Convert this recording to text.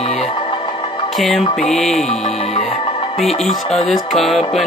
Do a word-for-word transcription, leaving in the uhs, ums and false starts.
Can be, be each other's company.